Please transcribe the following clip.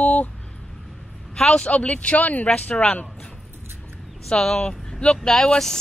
House of Lechon restaurant. So look, I was